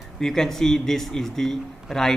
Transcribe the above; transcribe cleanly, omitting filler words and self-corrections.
You can see this is the right.